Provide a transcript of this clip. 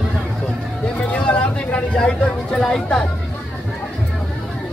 Bienvenido a la orden granilladito y micheladitas.